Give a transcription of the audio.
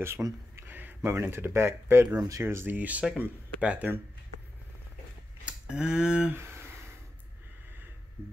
This one. Moving into the back bedrooms, here's the second bathroom.